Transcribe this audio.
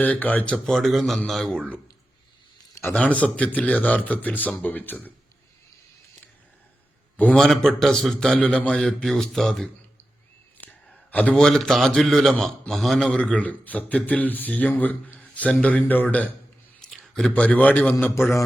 കാഴ്ചപ്പാടുകൾ നന്നാവുള്ളൂ. അതാണ് സത്യത്തിൽ യഥാർത്ഥത്തിൽ സംഭവിച്ചത്. ബഹുമാനപ്പെട്ട സുൽത്താനുൽ ഉലമ AP ഉസ്താദ്, അതുപോലെ താജുൽ ഉലമ മഹാനവറുകൾ സത്യത്തിൽ CM സെന്ററിന്റെ അവിടെ ഒരു പരിപാടി വന്നപ്പോഴാണ്.